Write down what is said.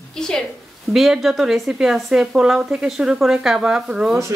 কিসের? বিয়ের যত রেসিপি আছে, পোলাও থেকে শুরু করে কাবাব, রোস্ট।